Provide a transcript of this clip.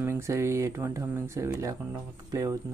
Hummings అవి ఎటువంటి hummings అవి లేకుండా ప్లే అవుతుంది.